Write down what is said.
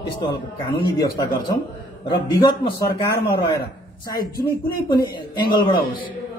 त्यस्तो खालको कानुनी व्यवस्था गर्छौँ र विगतमा सरकारमा रहेर चाहे जुनै कुनै पनि एङ्गलबाट होस्।